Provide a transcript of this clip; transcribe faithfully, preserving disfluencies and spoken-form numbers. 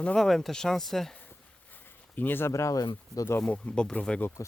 Zmarnowałem tę szansę i nie zabrałem do domu bobrowego.